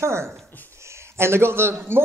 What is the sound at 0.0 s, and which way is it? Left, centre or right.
A woman's voice, right.